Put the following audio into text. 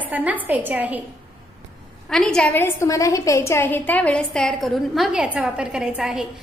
असतानाच प्यायचे आहे आणि ज्यावेळेस तुम्हाला हे प्यायचे आहे त्यावेळेस तयार करून मग याचा वापर करायचा आहे.